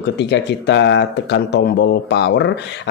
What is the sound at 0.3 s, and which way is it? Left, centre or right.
Speech, left.